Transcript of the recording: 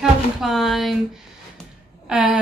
Calvin Klein.